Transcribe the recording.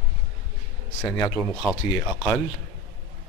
ثنياته المخاطية أقل.